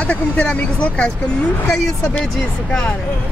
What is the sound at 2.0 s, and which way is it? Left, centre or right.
Speech, centre.